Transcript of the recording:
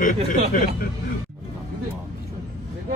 와, 비주얼.